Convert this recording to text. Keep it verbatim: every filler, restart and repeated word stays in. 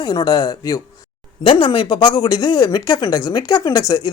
என்னோட வியூ. தென் நம்ம இப்போ பார்க்கக்கூடியது mid cap index. Mid cap index.